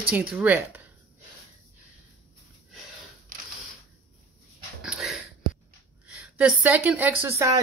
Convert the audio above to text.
15th rep. The second exercise